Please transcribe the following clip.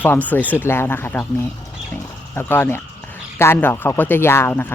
ฟอร์มสวยสุดแล้วนะคะ ดอกนี้นี่แล้วก็เนี่ย ก้านดอกเขาก็จะยาวนะคะ